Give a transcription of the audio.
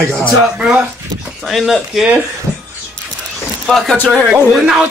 What's up, bro? Tighten up, kid. Fuck, cut your hair, kid. Oh, now.